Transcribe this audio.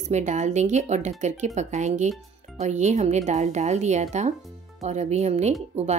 इसमें डाल देंगे और ढक करके पकाएंगे। और ये हमने दाल डाल दिया था और अभी हमने उबाल।